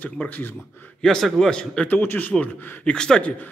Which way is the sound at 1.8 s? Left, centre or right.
Left.